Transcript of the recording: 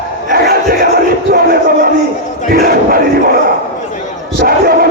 এখান থেকে আমার মৃত্যু হবে, তবে আমি বিদেশে পাড়ি দিব না। সাথী।